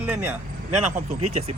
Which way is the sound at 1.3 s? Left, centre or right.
Centre.